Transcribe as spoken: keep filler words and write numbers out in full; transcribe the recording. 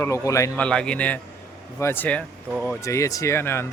લોકો લાઈનમાં લાગીને ઊભા છે, તો જઈએ છીએ અને અંદર.